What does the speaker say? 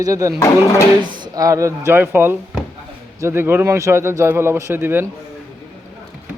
এই যে দেন গোলমরিচ আর জয়ফল, যদি গরুর মাংস হয় তাহলে জয়ফল অবশ্যই দিবেন।